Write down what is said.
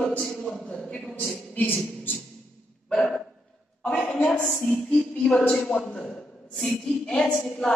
વચ્ચેનું અંતર કેટલું છે? D જેટલું છે, બરાબર? હવે અહીંયા C થી P વચ્ચેનું અંતર, C થી H જેટલા.